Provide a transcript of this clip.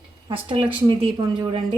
అష్టలక్ష్మి దీపం చూడండి.